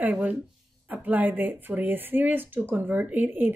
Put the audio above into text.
I will apply the Fourier series to convert it